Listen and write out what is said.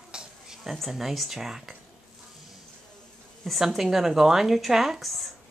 That's a nice track. Is something going to go on your tracks?